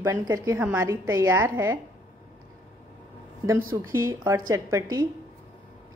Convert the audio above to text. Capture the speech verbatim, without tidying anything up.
बन करके हमारी तैयार है, एकदम सूखी और चटपटी।